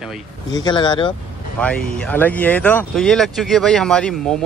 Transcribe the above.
भाई ये क्या लगा रहे हो आप? भाई अलग ही है ये तो। ये लग चुकी है भाई हमारी मोमो।